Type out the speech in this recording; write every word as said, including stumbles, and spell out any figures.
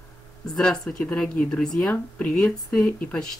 Здравствуйте, дорогие друзья! Приветствие и почтение.